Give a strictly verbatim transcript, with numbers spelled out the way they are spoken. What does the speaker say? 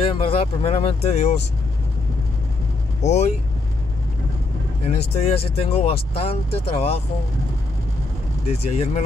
En verdad, primeramente Dios. Hoy, en este día sí tengo bastante trabajo. Desde ayer me lo